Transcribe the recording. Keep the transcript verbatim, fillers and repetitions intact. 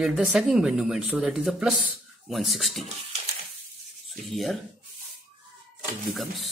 The sagging bending moment, so that is a plus one sixty. So here it becomes.